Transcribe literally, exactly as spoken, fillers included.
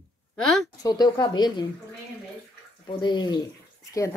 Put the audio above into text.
Hã? Soltei o cabelo, gente. Pra poder esquentar.